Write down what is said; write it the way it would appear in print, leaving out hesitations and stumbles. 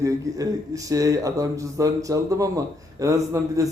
Diyor, şey adam cüzdanını çaldım ama en azından bir de.